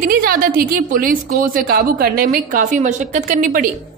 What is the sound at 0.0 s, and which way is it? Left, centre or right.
A woman's voice, right.